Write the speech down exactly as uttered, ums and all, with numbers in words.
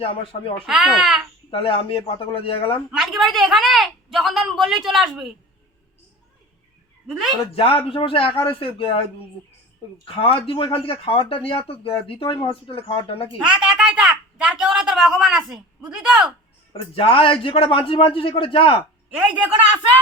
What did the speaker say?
যে আমার স্বামী অসুস্থ, হ্যাঁ। তাহলে আমি এই পাতাগুলো দিয়ে গেলাম। মালিকের বাড়িতে এখানে যখন তখন বললেই চলে আসবে, বুঝলি? তাহলে যা বিষয় বসে একা রয়েছে, আহ, খাবার দিব এখান থেকে, খাবারটা নিয়ে আর তো আহ, দিতে হবে হসপিটালে খাবারটা নাকি? হ্যাঁ, একাই থাক, যার কেউ না তার ভগবান আছে, বুঝলি তো? তাহলে যা, এই যে করে বাঁচিস বাঁচিস, এই করে যা। এই যে কটা আছে।